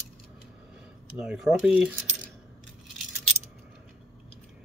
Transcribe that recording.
No crappie.